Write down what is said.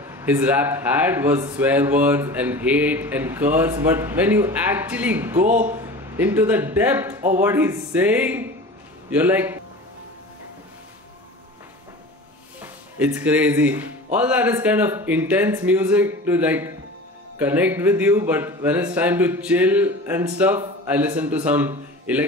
His rap had was swear words and hate and curse, but when you actually go into the depth of what he's saying, you're like, it's crazy. All that is kind of intense music to like connect with you, but when it's time to chill and stuff, I listen to some